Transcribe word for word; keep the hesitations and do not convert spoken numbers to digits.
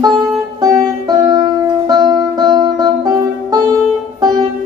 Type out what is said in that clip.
(no speech)